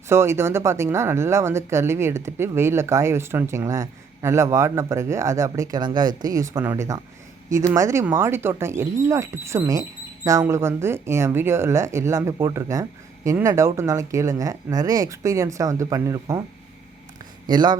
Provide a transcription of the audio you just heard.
So இது வந்து பார்த்திங்கன்னா நல்லா வந்து கழுவி எடுத்துகிட்டு வெயிலில் காய வச்சிட்டோம்னு வச்சுங்களேன், நல்லா வாடின பிறகு அதை அப்படியே கிழங்கா எடுத்து யூஸ் பண்ண வேண்டியதான். இது மாதிரி மாடி தோட்டம் எல்லா டிப்ஸுமே நான் உங்களுக்கு வந்து என் வீடியோவில் எல்லாமே போட்டிருக்கேன். என்ன டவுட் இருந்தாலும் கேளுங்க. நிறைய எக்ஸ்பீரியன்ஸாக வந்து பண்ணியிருக்கோம். எல்லா.